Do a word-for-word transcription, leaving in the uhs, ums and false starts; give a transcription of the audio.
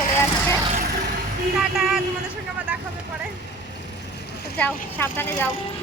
চলে যাচ্ছে। টাটা, তোমাদের সঙ্গে আবার দেখা হবে পরে। তো যাও, সাবধানে যাও।